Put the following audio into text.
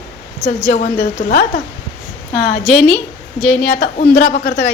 चल, जेवण देतो तुला आता. हां, जेनी, जेनी आता उंदरा पकडतं. काय?